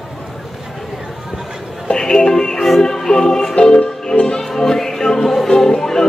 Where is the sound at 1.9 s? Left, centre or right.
Left.